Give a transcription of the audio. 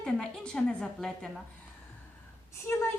Інша не заплетена. Сіла.